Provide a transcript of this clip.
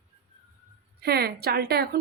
হ্যাঁ, চালটা এখন।